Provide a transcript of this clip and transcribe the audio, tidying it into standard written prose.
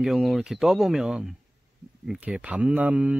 경우 이렇게 떠보면 이렇게 밤남.